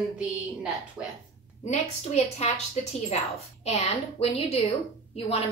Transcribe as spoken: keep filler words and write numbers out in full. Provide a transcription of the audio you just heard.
The nut with. Next, we attach the T-valve, and when you do, you want to